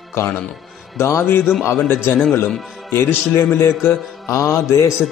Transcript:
കാണുന്നു. ദാവീദും അവന്റെ ജനങ്ങളും യെരൂശലേമിലേക്ക് ആ.